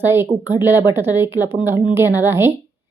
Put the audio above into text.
एक उकडलेला बटाटा देखील आपण घालून घेणार आहे.